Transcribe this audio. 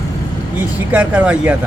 એ શિકાર કરવા ગયા હતા.